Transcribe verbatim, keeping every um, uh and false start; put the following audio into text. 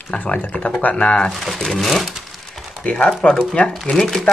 Langsung aja kita buka. Nah, seperti ini. Lihat produknya. Ini kita